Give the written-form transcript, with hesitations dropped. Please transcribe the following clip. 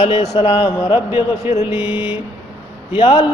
علیه السلام، رب اغفر لی، یا۔